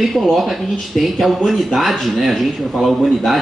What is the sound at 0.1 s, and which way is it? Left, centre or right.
Speech, centre.